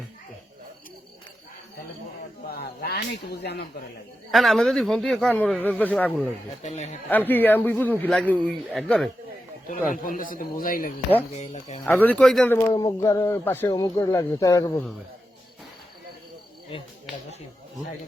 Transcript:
আমি তো বুঝি আমার করে লাগবে। আর আমি যদি ফোন দিয়ে কন মোর জসিম আগুন লাগবে, আর কি আমি বুঝুন কি লাগবে ওই এক ঘরে? তোর ফোন দিছি তো বোঝাই লাগবে। হ্যাঁ? আমাকে এলাকায়। আর যদি কই দেন যে অমুক ঘরের পাশে অমুক ঘরে লাগবে, তাহলে তো বোঝা যায়। এটা জসিম।